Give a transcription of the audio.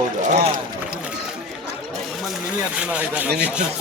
ಹೌದಾ? ನಮ್ಮಲ್ಲಿ ಮಿನಿ ಅರ್ಜುನ ಇದ್ದಾನೆ.